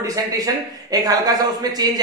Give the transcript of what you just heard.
डिसेंट्रेशन एक हल्का सा उसमें चेंज।